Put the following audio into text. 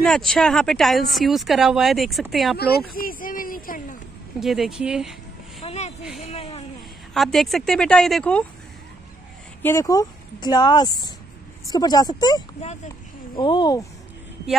इतना अच्छा यहाँ पे टाइल्स यूज करा हुआ है, देख सकते हैं आप लोग। शीशे में नहीं चढ़ना। ये देखिए, आप देख सकते हैं बेटा, ये देखो, ये देखो ग्लास, इसके ऊपर जा सकते हैं? जा सकते हैं। ओ।